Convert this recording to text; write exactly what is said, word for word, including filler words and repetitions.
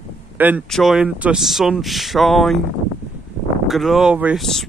Enjoying the sunshine, glorious.